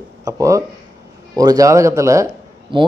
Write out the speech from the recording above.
அப்போது ஒரு ஜாதகத்தில் 3